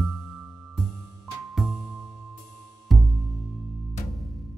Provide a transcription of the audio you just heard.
(no speech)